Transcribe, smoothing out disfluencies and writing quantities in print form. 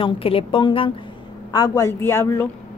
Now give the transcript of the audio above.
Aunque le pongan agua al diablo.